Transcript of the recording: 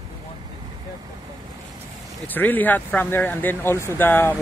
It's really hot from there, and then also the